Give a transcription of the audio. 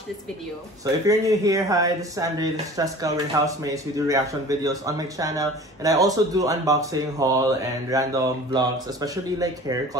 This video. So if you're new here, hi, this is Andre, this is Cheska, we're housemates. We do reaction videos on my channel, and I also do unboxing, haul, and random vlogs, especially like hair.